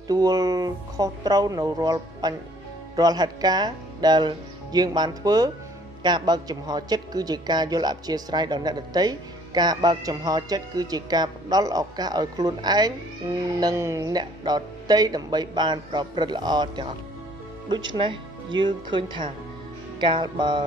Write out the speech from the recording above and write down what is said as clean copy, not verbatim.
ទួលខុសត្រូវនៅរាល់ហេតុការណ៍ដែលយើងបានធ្វើ។ ការបើកចំហចិត្តគឺជាការយល់អធ្យាស្រ័យដល់អ្នកដទៃ។ ការបើកចំហចិត្តគឺជាការផ្ដល់ឱកាសឲ្យខ្លួនឯងនិងអ្នកដទៃដើម្បីបានប្រព្រឹត្តល្អទាំងអស់។ ដូច្នេះយើងឃើញថាកាលបើ